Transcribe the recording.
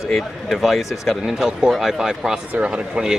Device. It's got an Intel Core i5 processor, 128